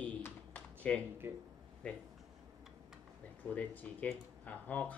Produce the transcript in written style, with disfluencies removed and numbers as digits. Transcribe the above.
개. 네. 네, 부대찌개. 아,